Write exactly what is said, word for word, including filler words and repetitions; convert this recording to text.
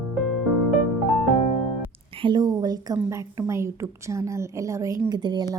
Hello, welcome back to my YouTube channel. ಎಲ್ಲರೂ ಹೆಂಗಿದ್ದೀರಿ? ಎಲ್ಲ?